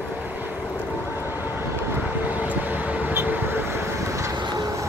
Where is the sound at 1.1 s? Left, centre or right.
Right.